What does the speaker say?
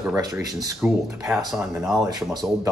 Restoration School to pass on the knowledge from us old.